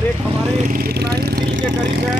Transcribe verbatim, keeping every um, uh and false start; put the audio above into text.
एक हमारे इतना ही दिल के करीब है।